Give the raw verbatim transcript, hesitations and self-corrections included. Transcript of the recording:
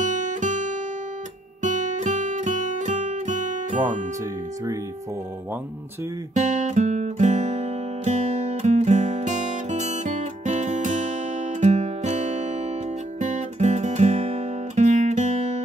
One, two, three, four, one, two.